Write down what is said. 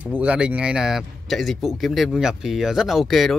Phục vụ gia đình hay là chạy dịch vụ kiếm thêm thu nhập thì rất là ok đối.